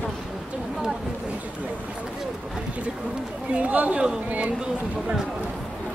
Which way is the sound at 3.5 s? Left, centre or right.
Right.